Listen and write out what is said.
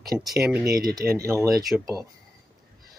Contaminated and illegible.